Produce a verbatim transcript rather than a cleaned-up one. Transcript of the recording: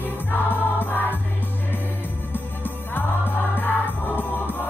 Towarzyszy. Pogoda.